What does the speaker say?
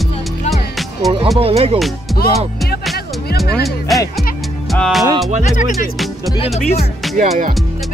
Or how about Legos? Oh, meet up at Legos. Meet up at Legos. Hey. Okay. What Lego is it? The Beauty and the Beast? Yeah.